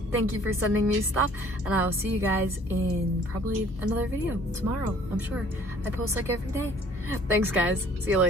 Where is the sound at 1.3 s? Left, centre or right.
Centre.